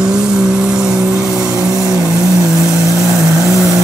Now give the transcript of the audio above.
(no speech)